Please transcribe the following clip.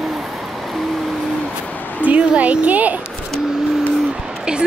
Do you like it? Isn't